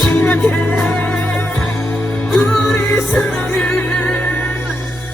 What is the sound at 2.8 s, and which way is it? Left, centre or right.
Music, left.